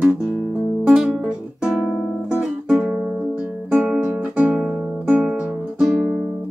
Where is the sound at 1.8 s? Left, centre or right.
Centre.